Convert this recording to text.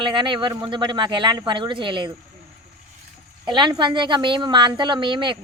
కానీ ఎవరు ముందు పడి మాకు ఎలాంటి పని కూడా చేయలేదు. ఎలాంటి పని చేయక మేము మా అంతలో మేమే.